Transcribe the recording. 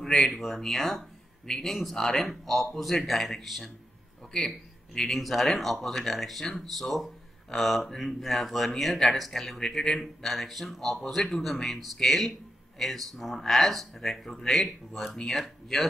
Retrograde vernier, readings are in opposite direction. Okay, readings are in opposite direction. So in the vernier that is calibrated in direction opposite to the main scale is known as retrograde vernier. Just